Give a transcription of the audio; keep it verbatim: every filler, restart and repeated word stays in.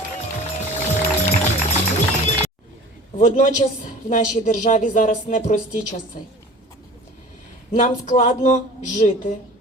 Водночас в нашій державі зараз непрості часи. Нам складно жити.